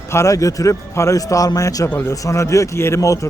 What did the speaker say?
Para götürüp para üstü almaya çabalıyor. Sonra diyor ki yerime otur.